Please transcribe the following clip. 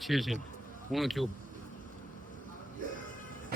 છે. હું છું.